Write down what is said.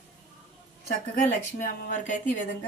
చక్కగా లక్ష్మీ అమ్మవారికి అయితే ఈ విధంగా.